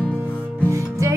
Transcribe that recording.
(no speech)